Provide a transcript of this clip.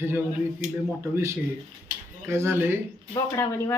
ह्याच्यावर एक लय मोठा विषय आहे. काय झालंय? बोकडावानी.